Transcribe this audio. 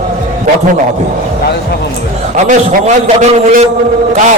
গঠন হবে। আমরা সমাজ গঠনমূলক কাজ।